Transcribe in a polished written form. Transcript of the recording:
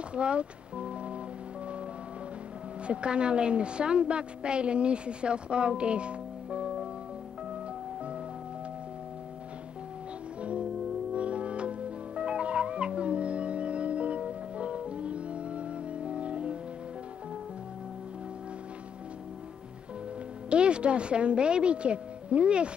Groot. Ze kan al in de zandbak spelen nu ze zo groot is. Eerst was ze een babytje, nu is